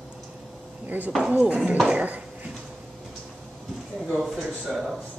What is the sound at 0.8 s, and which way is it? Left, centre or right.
Speech, right.